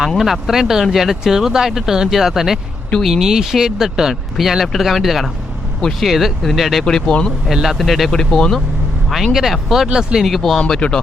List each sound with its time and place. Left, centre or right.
0.2 s speech: centre
6.8 s speech: centre
7.5 s speech: centre
8.1 s speech: centre
9.0 s speech: centre
9.9 s speech: centre
10.2 s speech: centre
10.6 s speech: centre